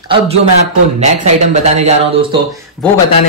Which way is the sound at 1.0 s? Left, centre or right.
Right.